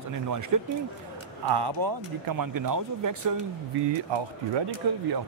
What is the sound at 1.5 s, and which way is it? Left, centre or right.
Speech, right.